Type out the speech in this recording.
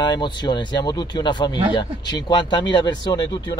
Emozione, siamo tutti una famiglia, 50.000 persone, tutti una.